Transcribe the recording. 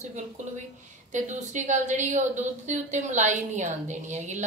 بالکل وی۔ تے دوسری گل جیہڑی اوہ ددھ دے اتے ملائی نہیں آؤن دینی ہیگی۔